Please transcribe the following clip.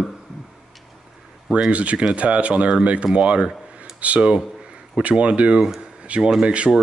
Rings that you can attach on there to make them wider. So what you want to do is you want to make sure